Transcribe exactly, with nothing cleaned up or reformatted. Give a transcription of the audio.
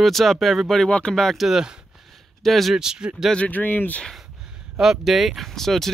What's up, everybody? Welcome back to the Desert Desert Dreams update. So today.